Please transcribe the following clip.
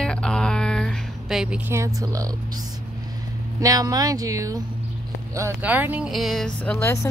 There are baby cantaloupes. Now, mind you, gardening is a lesson.